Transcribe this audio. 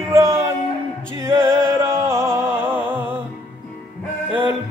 Ranchera. El